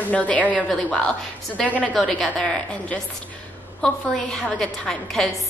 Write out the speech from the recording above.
Know the area really well. So they're gonna go together and just hopefully have a good time because